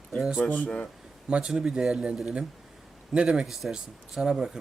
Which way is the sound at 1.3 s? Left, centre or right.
Centre.